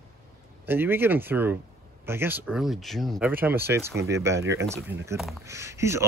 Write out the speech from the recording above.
And you get them through, I guess, early June. Every time I say it's going to be a bad year, it ends up being a good one. He's